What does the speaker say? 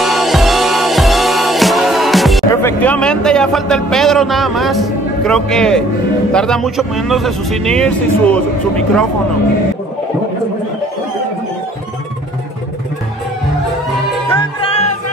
Efectivamente, ya falta el Pedro nada más. Creo que tarda mucho poniéndose sus in-ears y su micrófono.